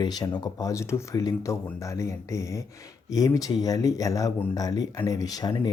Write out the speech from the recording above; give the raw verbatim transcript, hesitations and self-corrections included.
ఒక పాజిటివ్ ఫీలింగ్తో ఉండాలి అంటే ఏమి చేయాలి, ఎలా ఉండాలి అనే విషయాన్ని నేను.